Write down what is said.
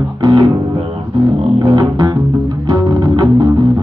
(no speech)